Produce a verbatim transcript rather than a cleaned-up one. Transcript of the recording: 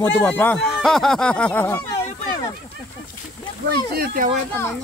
Como tu papá. Buen chiste, aguanta mañana.